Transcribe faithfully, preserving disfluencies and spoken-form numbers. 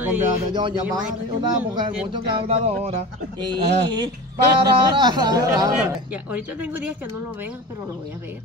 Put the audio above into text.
Cumbia de Doña Mari, una mujer mucho habladora. Sí. Ya, ahorita tengo días que no lo veo, pero lo voy a ver.